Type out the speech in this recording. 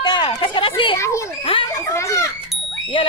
Kasih, kasih. Hah? Iya.